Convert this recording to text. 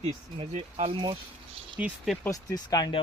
30 म्हणजे ऑलमोस्ट 30 ते 35 कांड्या.